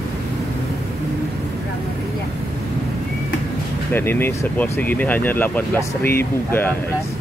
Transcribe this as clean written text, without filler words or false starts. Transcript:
Dan ini seporsi gini hanya 18.000 guys.